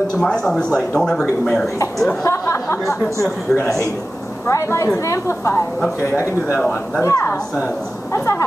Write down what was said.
To my song, it's like, don't ever get married. You're gonna hate it. Bright lights and amplifiers. Okay, I can do that one. That makes more sense. That's a